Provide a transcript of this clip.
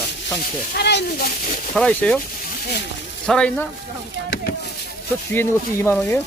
상태. 살아있는 거. 살아있어요? 네. 살아있나? 저 뒤에 있는 것도 2만 원이에요?